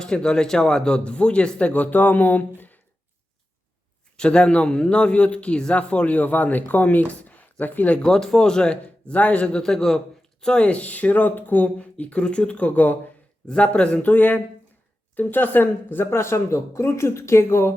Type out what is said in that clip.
Właśnie doleciała do 20 tomu. Przede mną nowiutki, zafoliowany komiks. Za chwilę go otworzę, zajrzę do tego, co jest w środku i króciutko go zaprezentuję. Tymczasem zapraszam do króciutkiego